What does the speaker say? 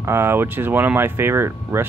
which is one of my favorite